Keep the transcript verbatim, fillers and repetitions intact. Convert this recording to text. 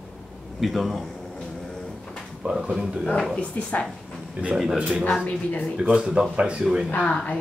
We don't know. But according to your Uh, it's this side. Maybe the This side, she leg. knows. Ah, maybe the leg. Because the dog bites you when Ah, I.